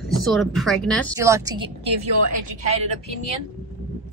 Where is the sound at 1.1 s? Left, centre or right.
Centre.